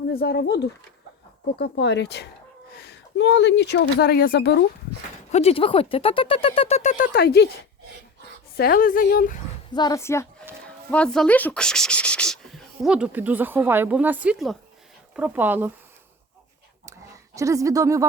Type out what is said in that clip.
Вони зараз воду покапарять. Ну, але нічого, зараз я заберу. Ходіть, виходьте. Та-та-та-та-та-та-та-та, йдіть. Селезень он. Зараз я вас залишу. Кш-кш-кш-кш. Воду піду заховаю, бо в нас світло пропало. Через відомі вам.